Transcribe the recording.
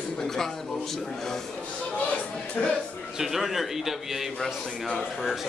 Crying a little. So during your EWA wrestling career so